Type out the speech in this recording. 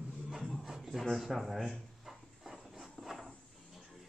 这边下来。